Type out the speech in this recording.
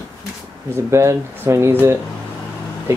There's a bed, so I needs it. Take